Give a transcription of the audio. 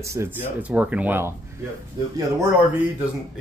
It's working well. Yep. The word RV doesn't.